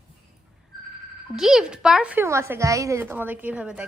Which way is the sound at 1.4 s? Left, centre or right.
Centre.